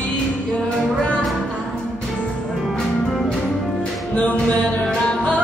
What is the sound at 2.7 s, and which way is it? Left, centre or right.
Music, centre.